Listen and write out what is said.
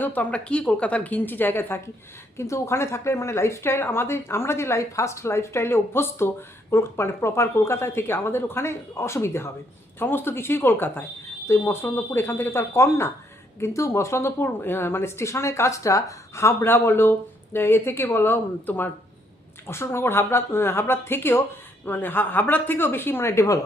তো আমরা কি কলকাতার ঘিঞ্চি জায়গায় থাকি, কিন্তু ওখানে থাকলে মানে লাইফস্টাইল আমাদের, আমরা যে ফার্স্ট লাইফস্টাইলে অভ্যস্ত, মানে প্রপার কলকাতায় থেকে আমাদের ওখানে অসুবিধে হবে, সমস্ত কিছুই কলকাতায়। তো এই মসলন্দপুর এখান থেকে তো আর কম না, কিন্তু মসলন্দপুর মানে স্টেশনের কাজটা হাবড়া বলো, এ থেকে বলো, তোমার অশোকনগর হাবড়ার থেকেও মানে হাবড়ার থেকেও বেশি মানে ডেভেলপ।